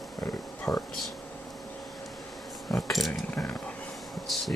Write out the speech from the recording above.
Parts. Okay, now let's see.